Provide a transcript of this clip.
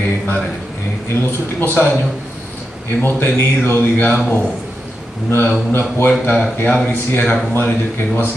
Manager. En los últimos años hemos tenido, digamos, una puerta que abre y cierra con Manager que no ha